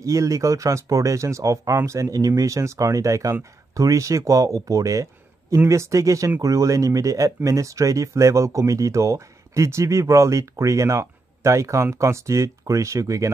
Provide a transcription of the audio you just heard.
Illegal transportations of arms and ammunitions karne tai khan dhurishe koa opor te investigation kuribole nimite administrative level committee to DGP pra lead kuri kena tai khan constitute kurishe koi kena.